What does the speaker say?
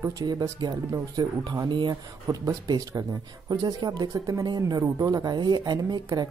चाहिए बस गैलरी में उससे उठानी है और बस पेस्ट कर दें। और जैसे कि आप देख सकते हैं मैंने ये नरूटो लगाया है, ये एनिमे।